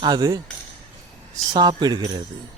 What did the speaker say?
அது சாப்பிடுகிறது.